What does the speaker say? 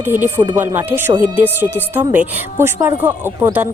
ঢিলি football মাঠে শহীদদের স্মৃতিস্তম্ভে পুষ্পার্ঘ্য প্রদান।